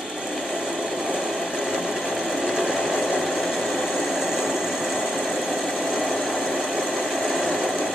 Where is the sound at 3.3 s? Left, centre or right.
Centre.